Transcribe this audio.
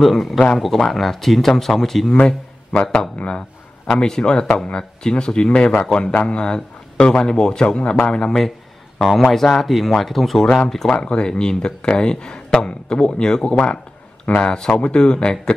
Lượng RAM của các bạn là 969 MB và tổng là, mình xin lỗi, là tổng là 969 MB và còn đang available trống là 35 MB. Đó, ngoài ra thì ngoài cái thông số RAM thì các bạn có thể nhìn được cái tổng cái bộ nhớ của các bạn là 64 này. Cái